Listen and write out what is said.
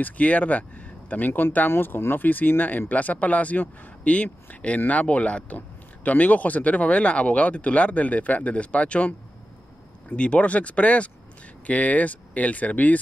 Izquierda. También contamos con una oficina en Plaza Palacio y en Navolato. Tu amigo José Antonio Favela, abogado titular del despacho Divorce Express, que es el servicio.